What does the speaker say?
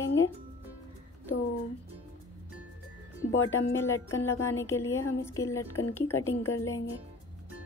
तो बॉटम में लटकन लगाने के लिए हम इसकी लटकन की कटिंग कर लेंगे।